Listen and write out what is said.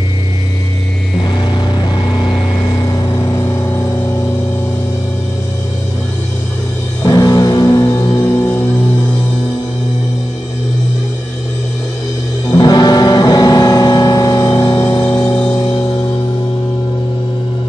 (no speech)